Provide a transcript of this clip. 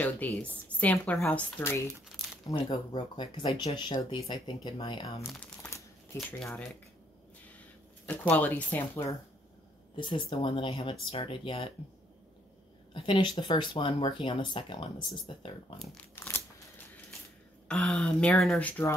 Showed these. Sampler House 3. I'm going to go real quick because I just showed these, I think, in my Patriotic Equality Sampler. This is the one that I haven't started yet. I finished the first one, working on the second one. This is the third one. Mariner's Draw.